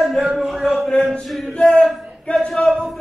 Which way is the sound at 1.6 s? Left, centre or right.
Centre.